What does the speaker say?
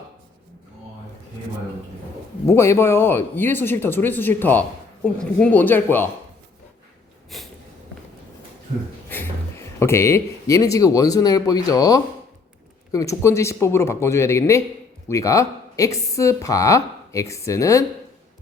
개봐요. 뭐가 에바야. 이래서 싫다 저래서 싫다. 그럼 공부 언제 할 거야? 오케이. 얘는 지금 원소나열법이죠. 그럼 조건제시법으로 바꿔줘야 되겠네. 우리가 x bar x는